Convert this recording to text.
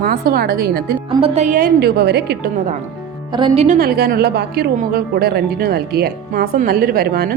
മാസവാടക ഇനത്തിൽ 55,000 രൂപ വരെ കിട്ടുന്നതാണ്. റെന്റിനു നൽകാനുള്ള ബാക്കി റൂമുകൾ കൂടെ റെന്റിനു നൽകിയാൽ മാസം നല്ലൊരു വരുമാനം.